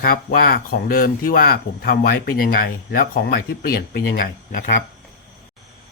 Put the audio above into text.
ครับว่าของเดิมที่ว่าผมทำไว้เป็นยังไง แล้วของใหม่ที่เปลี่ยนเป็นยังไงนะครับ